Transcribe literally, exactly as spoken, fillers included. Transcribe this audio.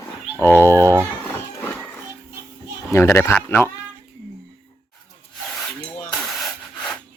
โอ้ ยังไม่ได้พัดเนาะ ง่วง.